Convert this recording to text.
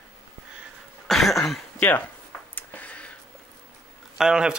Yeah. I don't have